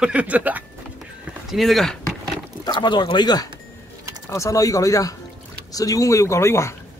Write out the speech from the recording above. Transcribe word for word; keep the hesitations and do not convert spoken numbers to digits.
真的。今天这个大八爪搞了一个，然后三刀一搞了一条，十几乌龟又搞了一网。